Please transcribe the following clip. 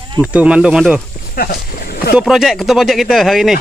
Betul mando. Ketua projek kita hari ini.